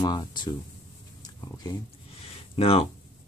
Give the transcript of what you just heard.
2. Okay, now